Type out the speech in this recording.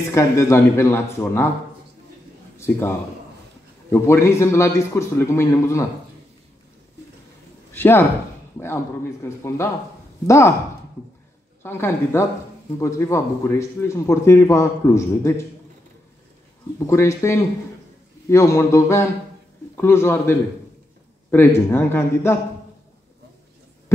Să candidez la nivel național. Știi că eu pornisem de la discursurile cu mâinile în buzunar. Și iar, băi, am promis că îmi spun da, da! Și am candidat împotriva Bucureștiului și împotriva Clujului. Deci, bucureșteni, eu moldovean, Clujul ardeleni. Regiune. Am candidat.